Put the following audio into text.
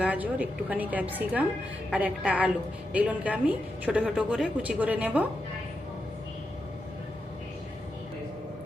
গাজর, একটুখানি ক্যাপসিকাম আর একটা আলু। এগুলোকে আমি ছোট ছোট করে কুচি করে নেব।